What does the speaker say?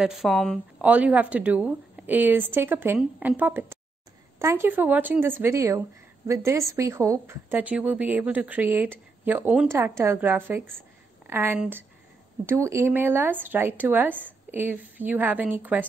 Form. All you have to do is take a pin and pop it. Thank you for watching this video. With this, we hope that you will be able to create your own tactile graphics, and do email us, write to us if you have any questions.